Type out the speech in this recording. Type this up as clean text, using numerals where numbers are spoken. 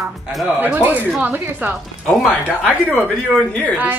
I know. I told you. Hold on, look at yourself. Oh my god, I could do a video in here.